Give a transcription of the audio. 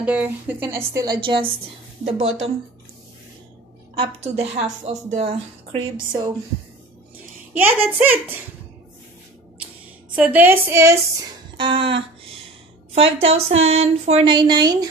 We can still adjust the bottom up to the half of the crib. So yeah, that's it. So this is 5,499.